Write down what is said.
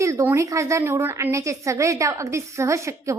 दोन्ही खासदार निवडून आणण्याचे सगळे डाव अगदी सहज शक्य.